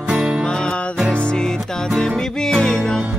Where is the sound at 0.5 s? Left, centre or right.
Centre.